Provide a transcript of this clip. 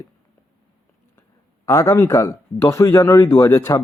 আগামীকাল 10ই জানুয়ারি 2026।